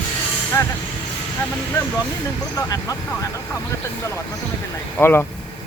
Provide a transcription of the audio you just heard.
ถ้ามันเริ่มหลวมนิดนึงปุ๊บเราอัดน็อตเข้าอัดน็อตเข้ามันก็ตึงตลอดมันก็ไม่เป็นไร อ๋อเหรอ